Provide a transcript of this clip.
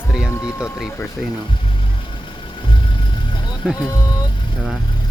Pedestrian dito, trippers, ayun oh. Diba?